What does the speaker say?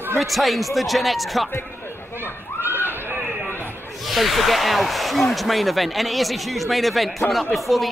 retains the Genxt Cup. Don't forget our huge main event, and it is a huge main event coming up before the